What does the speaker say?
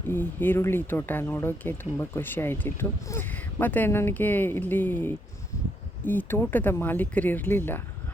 ಈ ಈರುಳ್ಳಿ ತೋಟ ನೋಡೋಕ್ಕೆ ತುಂಬ ಖುಷಿ ಆಯ್ತಿತ್ತು. ಮತ್ತು ನನಗೆ ಇಲ್ಲಿ ಈ ತೋಟದ ಮಾಲೀಕರು ಇರಲಿಲ್ಲ.